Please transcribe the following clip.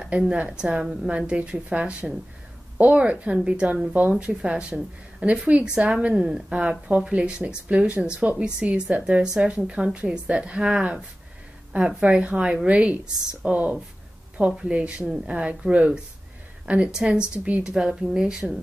In that mandatory fashion, or it can be done in voluntary fashion. And if we examine population explosions, what we see is that there are certain countries that have very high rates of population growth, and it tends to be developing nations.